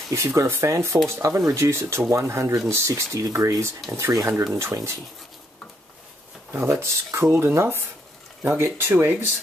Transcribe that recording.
If you've got a fan forced oven, reduce it to 160 degrees and 320. Now that's cooled enough. Now get 2 eggs.